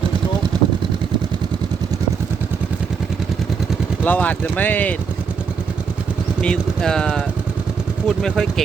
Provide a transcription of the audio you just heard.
โช้ค เราอาจจะไม่มีพูดไม่ค่อยเก่ง